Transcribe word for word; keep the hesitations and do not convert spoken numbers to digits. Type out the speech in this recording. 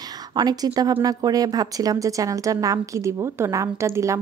অনেক চিন্তা ভাবনা করে ভাবছিলাম যে চ্যানেলটার নাম কি দিব, তো নামটা দিলাম।